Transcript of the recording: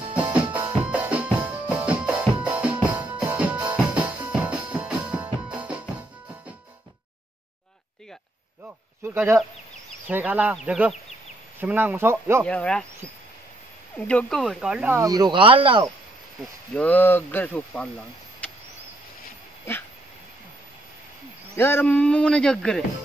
Tiga. Yo, sut kadâ'. Sè kala jâgâ. Sè mennang maso', yo. Iyâ, ora. Jâgâ, kala. Iro kala. Jâgâ, su palang. Ya, remmona jâgâ, rè.